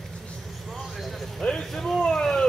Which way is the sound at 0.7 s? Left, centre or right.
Centre.